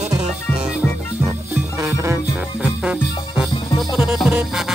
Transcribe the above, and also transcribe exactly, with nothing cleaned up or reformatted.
(no speech)